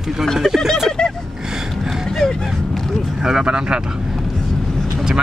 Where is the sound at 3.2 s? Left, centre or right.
Centre.